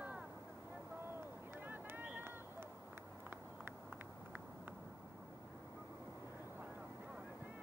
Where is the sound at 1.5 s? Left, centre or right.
Right.